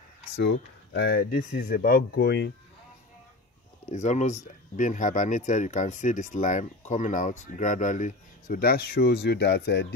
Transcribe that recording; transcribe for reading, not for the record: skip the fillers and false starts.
So this is about going, it's almost being hibernated. You can see the slime coming out gradually. So that shows you that